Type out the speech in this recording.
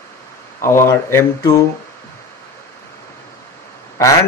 our M2 and